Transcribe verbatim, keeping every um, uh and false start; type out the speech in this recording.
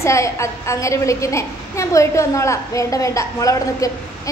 അങ്ങനെ വിളിക്കുന്നേ? ഞാൻ പോയിട്ട് വന്നോളാം. വേണ്ട വേണ്ട, മോളവിടെ നിൽക്ക്.